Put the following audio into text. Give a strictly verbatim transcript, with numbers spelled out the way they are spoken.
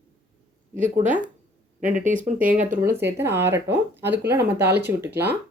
இது கூட ரெண்டு டீஸ்பூன் தேங்காய் துருவலும் சேர்த்து ஆறட்டும். அதுக்குள்ளே நம்ம தாளித்து விட்டுக்கலாம்.